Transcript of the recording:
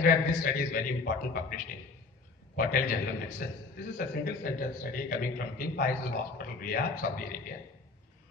Where this study is very important, published in Quarterly Journal of Medicine. This is a single center study coming from King Faisal Hospital, Riyadh, Saudi Arabia.